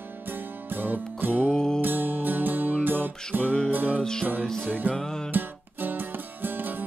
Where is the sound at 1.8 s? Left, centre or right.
Right.